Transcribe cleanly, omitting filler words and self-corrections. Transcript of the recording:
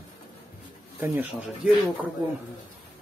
Конечно же, дерево кругом.